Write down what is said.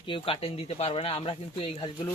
কেউ কাটিং দিতে পারবে না। আমরা কিন্তু এই ঘাসগুলো।